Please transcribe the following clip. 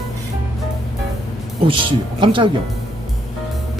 오씨, 깜짝이야.